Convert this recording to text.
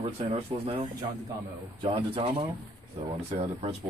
At St. Ursula's now? John D'Adamo. John Dittamo. So I want to say hi to the principal.